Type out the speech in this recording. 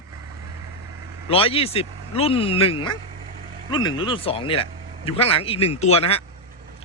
120 รุ่น1มั้ง รุ่น1หรือรุ่น2นี่แหละ อยู่ข้างหลังอีกหนึ่งตัวนะฮะ